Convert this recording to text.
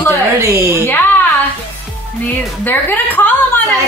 Dirty. Yeah. They're gonna call him on it.